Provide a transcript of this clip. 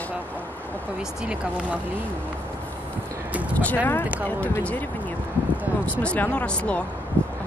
Оповестили, кого могли. Вчера этого дерева не было. Да. Ну, в смысле, оно росло.